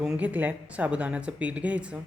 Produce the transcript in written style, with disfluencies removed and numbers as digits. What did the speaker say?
घेतल्या. साबुदाण्याचं पीठ घ्यायचं.